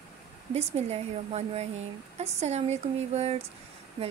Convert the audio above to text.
Bismillahirrahmanirrahim. Assalamu alaikum viewers.